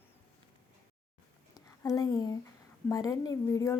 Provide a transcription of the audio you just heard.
అలాగే మరిన్ని వీడియోలు.